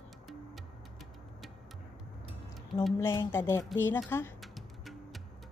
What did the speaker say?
ลมแรงแต่แดดดีนะคะ